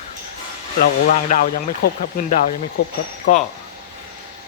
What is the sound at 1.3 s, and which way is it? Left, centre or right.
Speech, left.